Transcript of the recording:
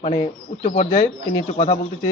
মানে উচ্চ পর্যায়ে তিনি একটু কথা বলতে চেয়ে।